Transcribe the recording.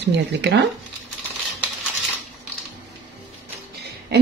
8 الغرام.